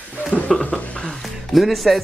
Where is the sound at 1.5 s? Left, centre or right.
Centre.